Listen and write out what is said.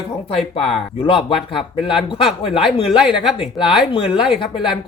ของไฟป่าอยู่รอบวัดครับเป็นลานกว้างโอ้ยหลายหมื่นไร่นะครับนี่หลายหมื่นไร่ครับเป็นลาน